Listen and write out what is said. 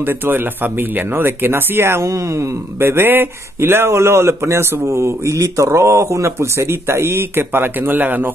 Dentro de la familia, ¿no? De que nacía un bebé y luego, luego le ponían su hilito rojo, una pulserita ahí, que para que no le hagan ojo.